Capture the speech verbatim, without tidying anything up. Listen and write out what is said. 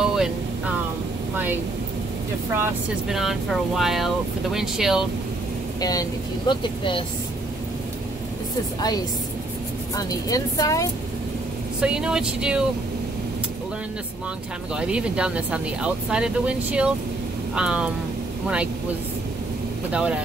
And um, my defrost has been on for a while for the windshield, and if you look at this, this is ice on the inside. So you know what you do? I learned this a long time ago. I've even done this on the outside of the windshield um, when I was without a